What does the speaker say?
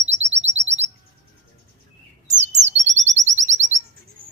(no speech)